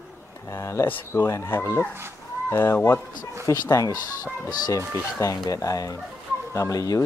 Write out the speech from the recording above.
Let's go and have a look. What fish tank is the same fish tank that I normally use.